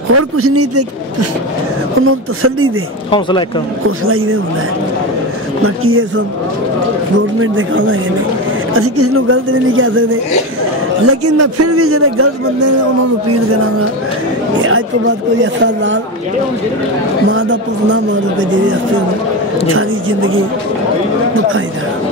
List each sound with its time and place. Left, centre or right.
0.1 s a man's voice: right
2.0 s a man's voice: right
3.1 s speech: centre
4.0 s a woman's voice: right
5.9 s a woman's voice: right
7.3 s a woman's voice: right
17.3 s a woman's voice: right
19.7 s a woman's voice: right